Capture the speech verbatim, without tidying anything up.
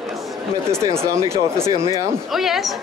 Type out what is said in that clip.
Mette Stensland är klar för scenen igen. Oh yes.